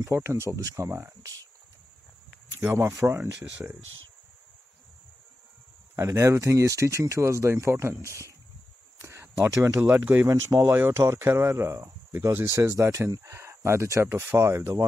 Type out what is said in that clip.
Importance of these commands. You are my friends, he says. And in everything he is teaching to us the importance. Not even to let go even small iota or kerera, because he says that in Matthew chapter 5, the one